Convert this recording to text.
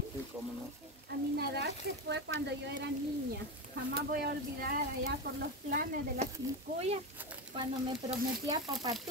Sí, cómo no. Aminadab se fue cuando yo era niña. Jamás voy a olvidar allá por los planes de la Quincuya, cuando me prometía papá.